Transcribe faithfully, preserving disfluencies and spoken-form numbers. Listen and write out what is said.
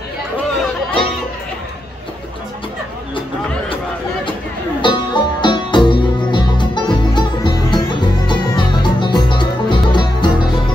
(no speech)